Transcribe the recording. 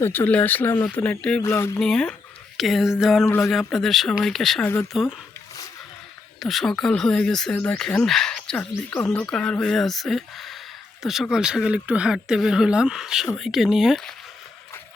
তো চলে আসলাম নতুন একটি ব্লগ নিয়ে। কেএস দেওয়ান ব্লগে আপনাদের সবাইকে স্বাগত। তো সকাল হয়ে গেছে, দেখেন চারিদিক অন্ধকার হয়ে আছে। তো সকাল সকাল একটু হাঁটতে বের হলাম সবাইকে নিয়ে।